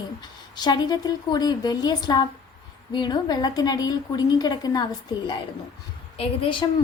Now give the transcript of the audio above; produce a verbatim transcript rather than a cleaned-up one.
ശരീരത്തിൽ കൂടി വലിയ സ്ലാബ് വീണു വെള്ളത്തിനടിയിൽ കുടുങ്ങിക്കിടക്കുന്ന അവസ്ഥയിലായിരുന്നു. ഏകദേശം.